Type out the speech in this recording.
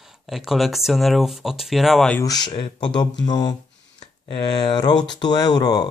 kolekcjonerów otwierała już podobno Road to Euro.